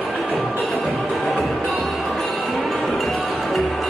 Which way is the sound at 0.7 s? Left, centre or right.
Centre.